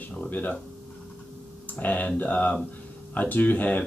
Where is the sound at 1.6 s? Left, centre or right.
Left.